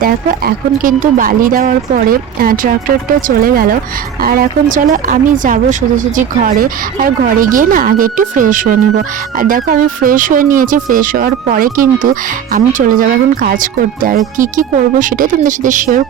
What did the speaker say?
দেখো এখন কিন্তু বালি দেওয়ার পরে ট্রাক্টরটা চলে গেল। আর এখন চলো আমি যাব সোজাসুজি ঘরে, আর ঘরে গিয়ে না আগে একটু ফ্রেশ হয়ে নেব। আর দেখো আমি ফ্রেশ হয়ে নিয়েছি, ফ্রেশ হওয়ার পরে কিন্তু আমি চলে যাবো এখন কাজ করতে। আর কি কি করবো সেটাই তোমাদের সাথে শেয়ার।